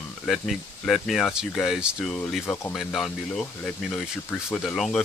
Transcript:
Let me ask you guys to leave a comment down below. Let me know if you prefer the longer